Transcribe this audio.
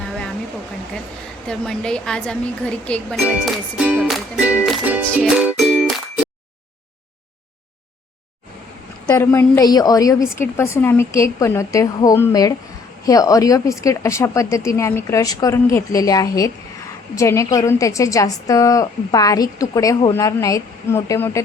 नाव आहे आम्ही कोकणकर. तर मंडळी, आज आम्ही घरी केक बनवायची रेसिपी करतो, तर मी तुमच्यासोबत शेअर. तर मंडळी, ऑरिओ बिस्किटपासून आम्ही केक बनवतो आहे होममेड. हे ऑरिओ बिस्किट अशा पद्धतीने आम्ही क्रश करून घेतलेले आहेत, जेणेकरून त्याचे जास्त बारीक तुकडे होणार नाहीत, मोठे मोठे.